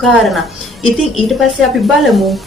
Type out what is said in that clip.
කාරණා. ඉතින් ඊට පස්සේ අපි බලමු.